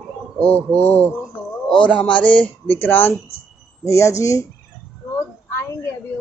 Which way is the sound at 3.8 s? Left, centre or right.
Left.